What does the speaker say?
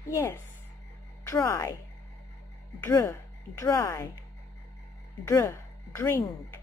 Yes. Dry. Dr, dry. Dr, drink.